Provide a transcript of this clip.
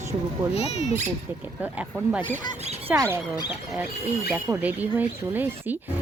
শুরু করলাম দুপুর থেকে। তো এখন বাজে 11:30। আর এই দেখো রেডি হয়ে চলে এসেছি।